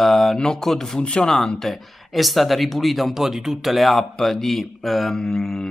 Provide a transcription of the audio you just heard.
No code funzionante, è stata ripulita un po' di tutte le app di